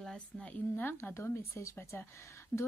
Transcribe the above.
ལ་ན་ཨིན་ན་ང་དོ་མེ་སེཇ་བ་ཅ། དོ།